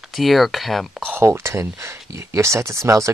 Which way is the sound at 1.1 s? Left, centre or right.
Right.